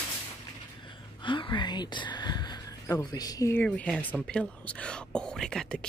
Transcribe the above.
All right. Over here we have some pillows. Oh, they got the